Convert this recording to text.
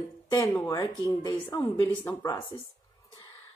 10 working days. Oh, ang bilis ng process.